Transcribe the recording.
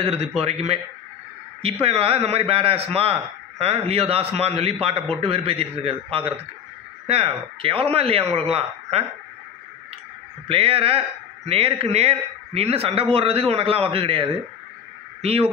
இருக்கிறது இப்போ வரைக்குமே. இப்போ என்னால் இந்த மாதிரி பேடாஸ்மா லியோ தாஸ்மான்னு சொல்லி பாட்டை போட்டு வெறுப்பேற்றிட்டு இருக்கிறது பார்க்குறதுக்கு. கேவலமாக இல்லையா உங்களுக்குலாம்? பிளேயரை நேருக்கு நேர் நின்று சண்டை போடுறதுக்கு உனக்கெல்லாம் வக்கு கிடையாது. நீ.